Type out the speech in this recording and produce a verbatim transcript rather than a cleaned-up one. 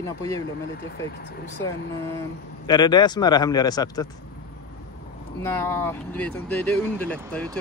På hjulen med lite effekt. Och sen... Eh, Är det det som är det hemliga receptet? Nej, du vet inte, det, det underlättar ju.